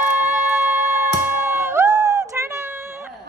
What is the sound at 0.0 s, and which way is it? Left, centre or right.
Music, centre.